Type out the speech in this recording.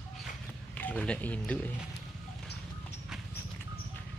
Golek induk ya.